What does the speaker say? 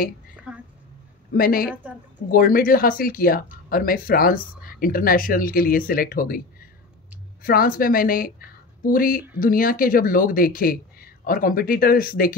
मैंने gold medal हासिल किया और मैं फ्रांस इंटरनेशनल के लिए सिलेक्ट हो गई। फ्रांस में मैंने पूरी दुनिया के जब लोग देखे और कॉम्पिटिटर्स देखे।